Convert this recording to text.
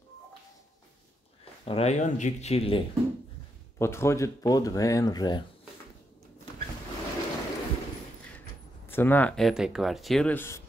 Район Джикчили. Подходит под ВНЖ. Цена этой квартиры.